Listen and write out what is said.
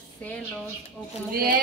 Celos o como que...